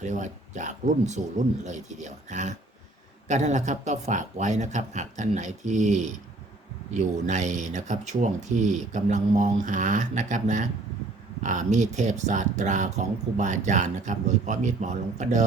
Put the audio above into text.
เรียกว่าจากรุ่นสู่รุ่นเลยทีเดียวนะ ก็นั่นแหละครับก็ฝากไว้นะครับ หากท่านไหนที่ อยู่ในนะครับช่วงที่กำลังมองหานะครับนะ มีดเทพศาสตราของครูบาอาจารย์นะครับ โดยเฉพาะมีดหมอหลวงพ่อเดิม